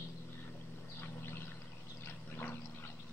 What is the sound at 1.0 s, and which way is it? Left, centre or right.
Bird, left.